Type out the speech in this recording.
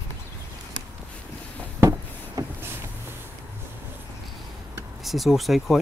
This is also quite